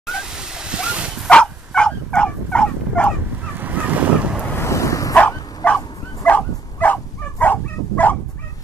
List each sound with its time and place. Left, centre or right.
0.0 s a sound: centre
1.3 s dog: centre
3.5 s waves: right
4.6 s bow-wow: left
5.1 s bow-wow: left
6.2 s dog: centre